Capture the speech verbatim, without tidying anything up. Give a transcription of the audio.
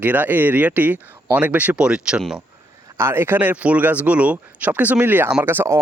ঘেরা এই এরিয়াটি অনেক বেশি পরিচ্ছন্ন। আর এখানের ফুল গাছগুলো সব কিছু মিলিয়ে আমার কাছে।